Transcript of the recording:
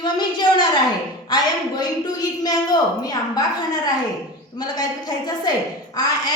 किंवा मी जेवणार आहे. I am going to eat mango. मी आंबा खाणार आहे. तुम्हाला काहीतरी खायचं असेल, आय.